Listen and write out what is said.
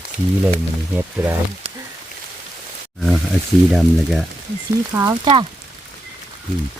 สีเลยมันเฮ็ดก็ได้ เอาสีดำแล้วก็ สีขาวจ้า พึ่ง